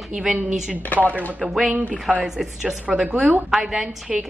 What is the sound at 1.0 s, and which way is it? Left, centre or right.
Speech, right.